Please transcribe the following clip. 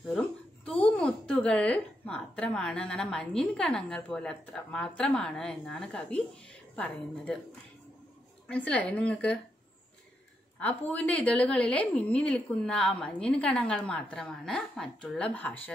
വെറും തൂമുത്തുകൾ മാത്രമാണ് എന്നാണ്, മഞ്ഞിൻ കണങ്ങൾ പോലെ അത്ര മാത്രമാണ് എന്നാണ് കവി പറയുന്നത്. മനസ്സിലായോ നിങ്ങൾക്ക്? ആ പൂവിന്റെ ഇതളുകളിലെ മിന്നി നിൽക്കുന്ന ആ മഞ്ഞിൻ കണങ്ങൾ മാത്രമാണ് മറ്റുള്ള ഭാഷ.